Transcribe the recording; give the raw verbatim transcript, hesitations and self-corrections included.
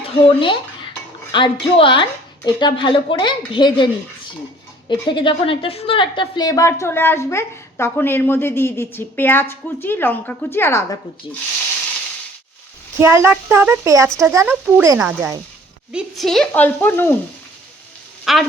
ধনে আর জোয়ান এটা ভালো করে ভেজে নিচ্ছি। এর থেকে যখন একটা সুন্দর একটা ফ্লেভার চলে আসবে তখন এর মধ্যে দিয়ে দিচ্ছি পেঁয়াজ কুচি, লঙ্কা কুচি আর আদা কুচি। খেয়াল রাখতে হবে পেঁয়াজটা যেন পুড়ে না যায়। দিচ্ছি অল্প নুন আর।